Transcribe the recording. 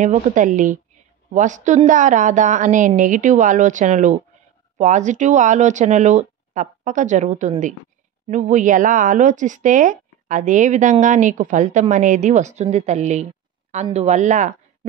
ఇవ్వకు తల్లి. వస్తుందా రాదా అనే నెగిటివ్ ఆలోచనలు, పాజిటివ్ ఆలోచనలు తప్పక జరుగుతుంది. నువ్వు ఎలా ఆలోచిస్తే అదే విధంగా నీకు ఫలితం అనేది వస్తుంది తల్లి. అందువల్ల.